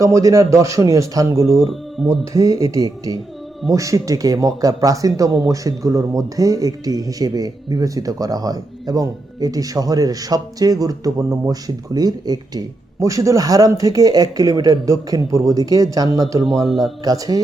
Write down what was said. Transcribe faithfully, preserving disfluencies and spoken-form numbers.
মদিনার দর্শনীয় স্থানগুলোর মধ্যে এটি একটি। মসজিদটিকে মক্কার প্রাচীনতম মসজিদগুলোর মধ্যে একটি হিসেবে বিবেচিত করা হয় এবং এটি শহরের সবচেয়ে গুরুত্বপূর্ণ মসজিদগুলির একটি। মসজিদুল হারাম থেকে এক কিলোমিটার দক্ষিণ পূর্ব দিকে জান্নাতুল মুআল্লার কাছে।